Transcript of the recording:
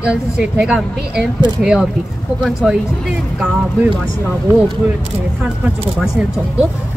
연습실 대관비, 앰프 대여비, 혹은 저희 힘드니까 물 마시라고 물 이렇게 사가지고 마시는 정도.